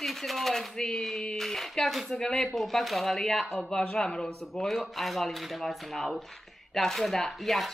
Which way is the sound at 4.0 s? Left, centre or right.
Centre.